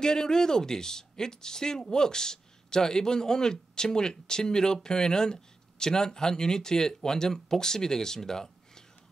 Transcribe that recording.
Getting rid of this. It still works. 자, 이번 오늘 친밀어 표현은 지난 한 유니트의 완전 복습이 되겠습니다.